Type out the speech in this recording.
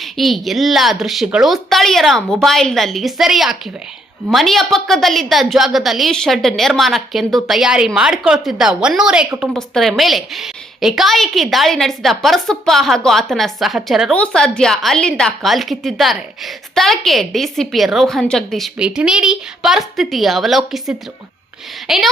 ಈ ಎಲ್ಲ ದೃಶ್ಯಗಳು ಸ್ಥಳೀಯರ ಮೊಬೈಲ್ನಲ್ಲಿ ಸೆರೆಯಾಗಿವೆ. ಮನೆಯ ಪಕ್ಕದಲ್ಲಿದ್ದ ಜಾಗದಲ್ಲಿ ಶೆಡ್ ನಿರ್ಮಾಣಕ್ಕೆಂದು ತಯಾರಿ ಮಾಡಿಕೊಳ್ತಿದ್ದ ಒನ್ನೂರೇ ಕುಟುಂಬಸ್ಥರ ಮೇಲೆ ಏಕಾಏಕಿ ದಾಳಿ ನಡೆಸಿದ ಪರಸಪ್ಪ ಹಾಗೂ ಆತನ ಸಹಚರರು ಸದ್ಯ ಅಲ್ಲಿಂದ ಕಾಲ್ಕಿತ್ತಿದ್ದಾರೆ. ಸ್ಥಳಕ್ಕೆ ಡಿಸಿಪಿ ರೋಹನ್ ಜಗದೀಶ್ ಭೇಟಿ ನೀಡಿ ಪರಿಸ್ಥಿತಿ ಅವಲೋಕಿಸಿದ್ರು. ಇನ್ನು.